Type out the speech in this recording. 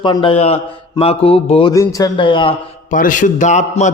అయ్యా, మాకు బోధించండి అయ్యా. పరిశుద్ధాత్మ.